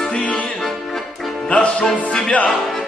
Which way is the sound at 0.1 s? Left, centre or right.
Left.